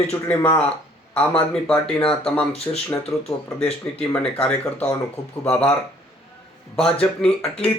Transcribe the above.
ચૂંટણીમાં આમ આદમી પાર્ટીના તમામ શીર્ષ નેતૃત્વ, પ્રદેશની ટીમ અને કાર્યકર્તાઓનો ખૂબ ખૂબ આભાર. ભાજપની આટલી